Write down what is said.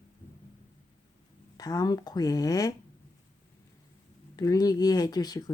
다음 코에 늘리기 해주시고.